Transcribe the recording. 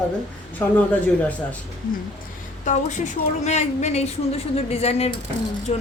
পারবেন স্বর্ণলতা জুয়েলার্সে আসলে। তো অবশ্যই শোরুমে আসবেন এই সুন্দর সুন্দর ডিজাইনের জন্য।